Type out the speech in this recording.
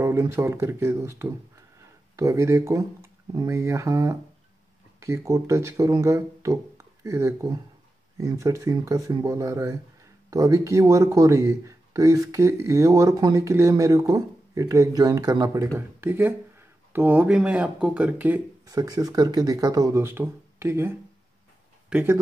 Problem solve करके दोस्तों। तो अभी देखो मैं यहाँ की को टच करूँगा तो ये देखो इंसर्ट सिम का सिंबल आ रहा है। तो अभी की वर्क हो रही है, तो इसके ये वर्क होने के लिए मेरे को ये ट्रैक ज्वाइन करना पड़ेगा, ठीक है। तो वो भी मैं आपको करके सक्सेस करके दिखाता हूँ दोस्तों, ठीक है। ठीक है।